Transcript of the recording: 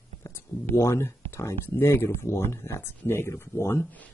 That's 1 times negative 1, that's negative 1.